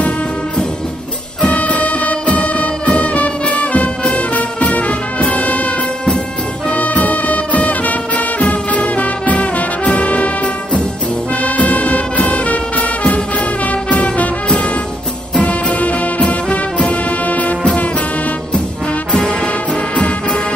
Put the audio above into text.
(no speech)